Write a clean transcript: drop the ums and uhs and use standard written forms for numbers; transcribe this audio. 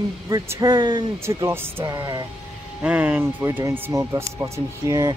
Return to Gloucester, and we're doing some more bus spotting here.